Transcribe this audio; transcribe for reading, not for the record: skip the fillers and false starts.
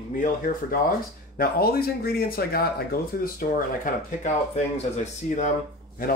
Meal here for dogs. Now all these ingredients I got, I go through the store and I kind of pick out things as I see them, and